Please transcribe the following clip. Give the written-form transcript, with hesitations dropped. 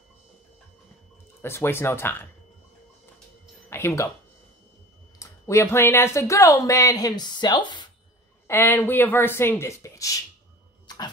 Let's waste no time. Alright, here we go. We are playing as the good old man himself, and we are versing this bitch.